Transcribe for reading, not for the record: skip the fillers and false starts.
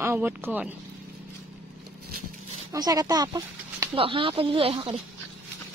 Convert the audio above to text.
เอาเบิดก่อน เอาใส่กระตาปะ เลาะหาไปเรื่อยๆ เฮาก็ดิ